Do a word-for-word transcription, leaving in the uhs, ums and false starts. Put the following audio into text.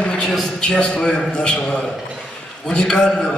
Мы чествуем нашего уникального.